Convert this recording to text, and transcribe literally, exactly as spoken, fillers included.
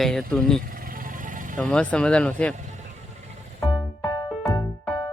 કંઈ હતું નહીં. તો મસ્ત મજાનું છે.